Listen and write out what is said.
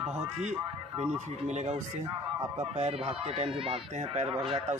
बहुत ही बेनिफिट मिलेगा उससे। आपका पैर भागते टाइम जो भागते हैं पैर भर जाता है।